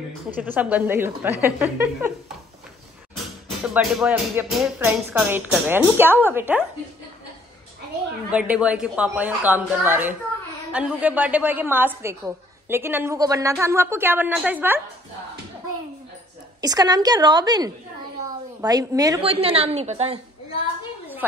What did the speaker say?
मुझे तो सब गंदा ही लगता है। तो बर्थडे बॉय अभी भी अपने फ्रेंड्स का वेट कर रहे हैं। अनु क्या हुआ बेटा? बर्थडे बॉय के पापा यहाँ काम करवा रहे हैं। अनबू के बर्थडे बॉय के मास्क देखो, लेकिन अनबू को बनना था। अनबू आपको क्या बनना था इस बार? इसका नाम क्या? रॉबिन। भाई मेरे को इतने नाम नहीं पता है।